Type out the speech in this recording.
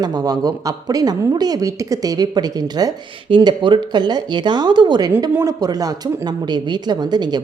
நம்ம வாங்குவோம். அப்படி நம்முடைய வீட்டுக்கு தேவைப்படுகின்ற இந்த பொருட்களில் ஏதாவது ஒரு 2-3 பொருளாச்சும் நம்முடைய வீட்டில் வந்து நீங்கள்